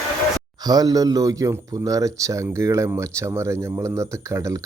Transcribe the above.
Hello ലോക്യം പുന്നാര ചങ്കുകളെ മച്ചമാരെ, നമ്മളിന്നത്തെ കടൽ.